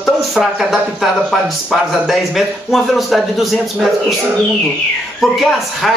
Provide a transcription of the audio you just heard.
Tão fraca, adaptada para disparos a 10 metros, uma velocidade de 200 metros por segundo. Porque as